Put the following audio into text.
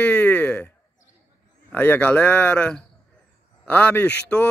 Aí a galera. Amistoso.